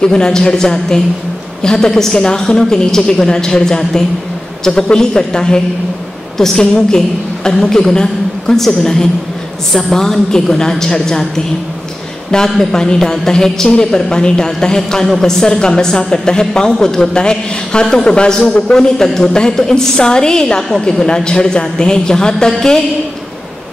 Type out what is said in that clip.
के गुनाह झड़ जाते हैं, यहाँ तक उसके नाखूनों के नीचे के गुनाह झड़ जाते हैं। जब वो कुली करता है तो उसके मुंह के, और मुंह के गुनाह कौन से गुनाह हैं? ज़बान के गुनाह झड़ जाते हैं। नाक में पानी डालता है, चेहरे पर पानी डालता है, कानों का सर का मसा करता है, पाँव को धोता है, हाथों को बाजुओं को कोने तक धोता है, तो इन सारे इलाकों के गुनाह झड़ जाते हैं। यहाँ तक कि।